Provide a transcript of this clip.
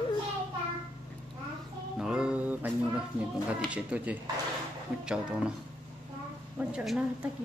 Nó bao nhiêu đó, nhưng cũng là thì sẽ tôi chứ. Mất trâu tao nó. Mất trâu nó ta.